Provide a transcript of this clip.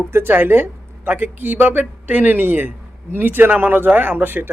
উঠতে চাইলে তাকে কিভাবে টেনে নিয়ে নিচে নামানো যায় আমরা সেটা।